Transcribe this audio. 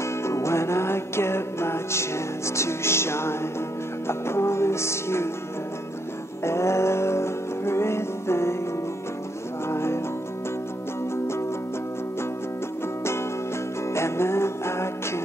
When I get my chance to shine, I promise you that everything will be fine. And then I can.